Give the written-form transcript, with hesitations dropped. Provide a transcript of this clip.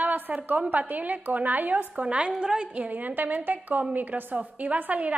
Va a ser compatible con iOS, con Android y evidentemente con Microsoft. Y va a salir